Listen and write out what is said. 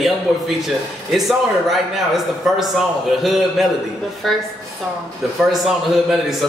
YoungBoy feature. It's on here right now. It's the first song, the Hood Melody. The first song. The first song, the Hood Melody. So